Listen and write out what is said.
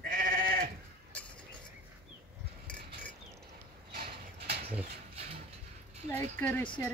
Like करें, share.